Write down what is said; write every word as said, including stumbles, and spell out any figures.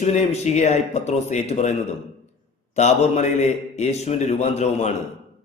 യേശുവിനെ മിശിഹയായി പത്രോസ് ഏറ്റുപറയുന്നതും താബോർ മലയിലെ യേശുവിന്റെ രൂപാന്തരവുമാണ്.